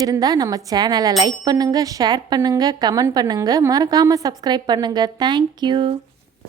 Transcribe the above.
இருந்தால் நம்ம சேனலை லைக் பண்ணுங்கள், ஷேர் பண்ணுங்கள், கமெண்ட் பண்ணுங்கள், மறக்காமல் சப்ஸ்கிரைப் பண்ணுங்கள். Thank you.